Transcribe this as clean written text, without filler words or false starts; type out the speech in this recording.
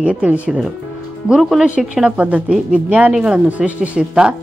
ತಿಳಿಸಿದರು. ಗುರುಕುಲ ಶಿಕ್ಷಣ ಪದ್ಧತಿ ವಿಜ್ಞಾನಿಗಳನ್ನು ಸೃಷ್ಟಿಸುತ್ತಾ.